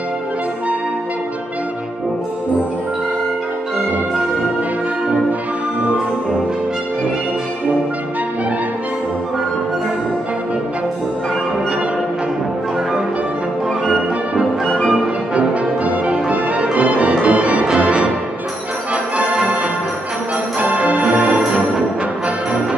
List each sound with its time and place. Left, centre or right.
15.3 s brass instrument: right
16.7 s music: right
20.5 s music: right